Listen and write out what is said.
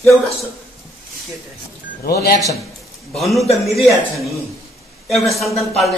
एउटा role action. भन्नु त मिलिहाल्छ नि, एउटा सन्तान पाल्ने।